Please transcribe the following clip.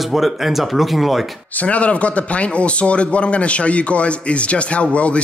What it ends up looking like. So now that I've got the paint all sorted, what I'm going to show you guys is just how well this